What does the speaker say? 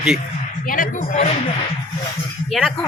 எனக்கும்.